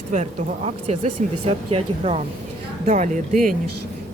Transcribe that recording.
Четвертого акція за 75 грам. Далі Деніш.